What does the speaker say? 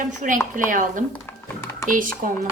Şu renk clay aldım. Değişik olması.